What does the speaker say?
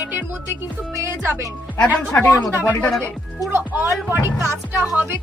রেটের মধ্যে কিন্তু পেয়ে যাবেন। এত একদম শার্টিং এর মধ্যে, কম দামের বডিটা দেখো। পুরো অল বডি কাজটা হবে।